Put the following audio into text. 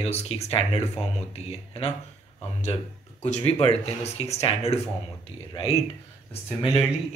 तो उसकी एक स्टैंडर्ड फॉर्म होती है, है ना। हम जब कुछ भी पढ़ते हैं तो उसकी एक स्टैंडर्ड फॉर्म होती है, राइट। तो सिमिलरली।